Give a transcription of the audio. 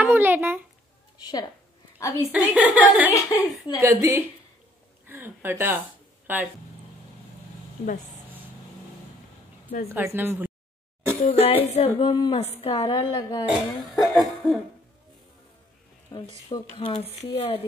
मुँह लेना है। Shut up. अब इसने क्यों बोल दिया इसने? कधी हटा काट। बस बस। काटना में भूल। तो गाइस, अब हम मस्कारा लगा रहे हैं और इसको खांसी आ रही।